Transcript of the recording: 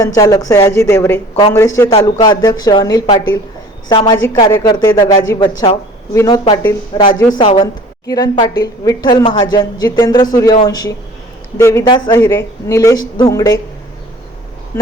संचालक सयाजी देवरे, काँग्रेसचे तालुका अध्यक्ष अनिल पाटील, सामाजिक कार्यकर्ते दगाजी बच्छाव, विनोद पाटील, राजीव सावंत, किरण पाटील, विठ्ठल महाजन, जितेंद्र सूर्यवंशी, देविदास अहिरे, निलेश धोंगडे.